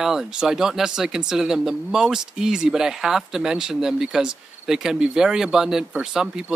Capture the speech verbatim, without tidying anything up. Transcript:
So I don't necessarily consider them the most easy, but I have to mention them because they can be very abundant. For some people,